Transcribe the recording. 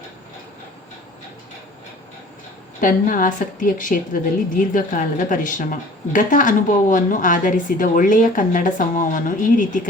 ತನ್ನ ಆಸಕ್ತಿಯ ಕ್ಷೇತ್ರದಲ್ಲಿ ದೀರ್ಘಕಾಲದ ಪರಿಶ್ರಮ. ಗತ ಅನುಭವವನ್ನು ಆಧರಿಸಿದ ಒಳ್ಳೆಯ ಕನ್ನಡ ಸಂವಹನವನ್ನು ಈ ರೀತಿ.